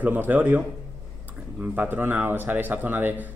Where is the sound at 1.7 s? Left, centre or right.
Right.